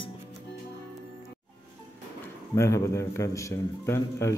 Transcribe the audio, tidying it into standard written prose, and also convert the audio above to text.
Merhaba değerli kardeşlerim. Ben